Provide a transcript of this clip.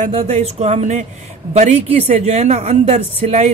था, इसको हमने बारीकी से जो है ना अंदर सिलाई।